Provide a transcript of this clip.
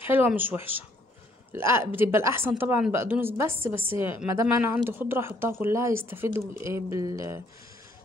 حلوة مش وحشة. بتبقى الأحسن طبعا بقدونس بس ما دام أنا عندي خضرة احطها كلها يستفيدوا.